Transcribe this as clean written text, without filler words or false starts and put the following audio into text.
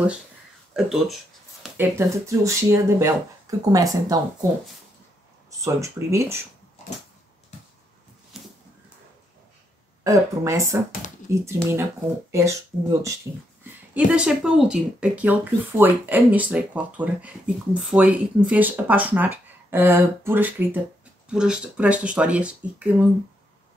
A todos. É, portanto, a trilogia da Belle, que começa então com Sonhos Proibidos, A Promessa e termina com És o Meu Destino. E deixei para último aquele que foi a minha estreia com a autora e que me fez apaixonar por a escrita, por estas histórias e que me